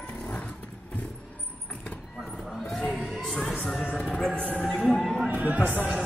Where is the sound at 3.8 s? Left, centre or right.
Centre.